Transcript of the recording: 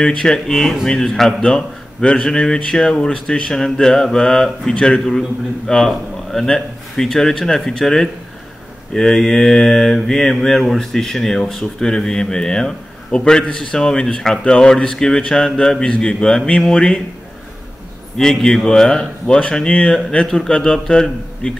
وی چیه؟ ئی Windows 17. Version وی چیه؟ Workstation هنده و feature، نه، feature چنه؟ Feature VMware Workstation یا software VMware. Operating system Windows 7، hard disk وی چنده؟ 20 گیگا، memory 1 گیگا. باشه، network adapter.